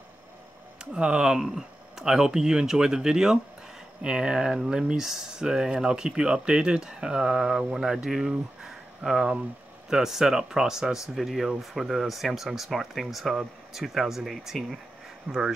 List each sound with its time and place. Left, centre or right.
0.9 s speech: centre
11.1 s speech: centre
15.3 s speech: centre